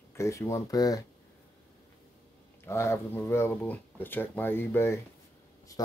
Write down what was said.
In case you want a pair, I have them available. Just check my eBay.